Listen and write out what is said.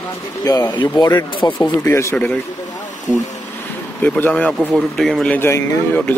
Yeah, you bought it for 450 yesterday, right? Cool. तो ये पजामे आपको 450 के मिलने जाएंगे और।